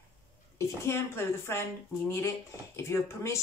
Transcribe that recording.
If you can, play with a friend, you need it. If you have permission.